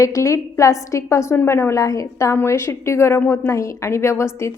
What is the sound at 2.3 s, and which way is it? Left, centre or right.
A woman's voice, left.